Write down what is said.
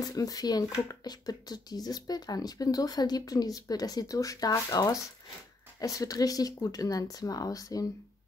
Empfehlen, guckt euch bitte dieses Bild an. Ich bin so verliebt in dieses Bild. Es sieht so stark aus. Es wird richtig gut in deinem Zimmer aussehen.